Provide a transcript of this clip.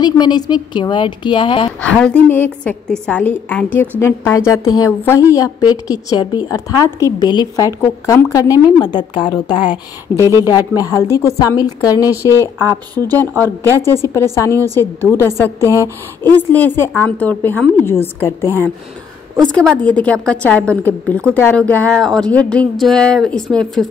मैंने इसमें क्यों ऐड किया है? हल्दी में एक शक्तिशाली एंटीऑक्सीडेंट पाए जाते हैं, वही यह पेट की चर्बी अर्थात की बेली फैट को कम करने में मददगार होता है। डेली डाइट में हल्दी को शामिल करने से आप सूजन और गैस जैसी परेशानियों से दूर रह सकते हैं, इसलिए इसे आमतौर पे हम यूज़ करते हैं। उसके बाद ये देखिए आपका चाय बनके बिल्कुल तैयार हो गया है। और ये ड्रिंक जो है इसमें